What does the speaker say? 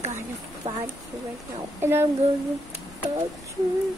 Gonna find you right now, and I'm gonna catch you.